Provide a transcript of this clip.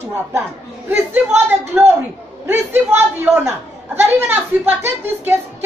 You have done. Receive all the glory, receive all the honor. That even as we partake this cake.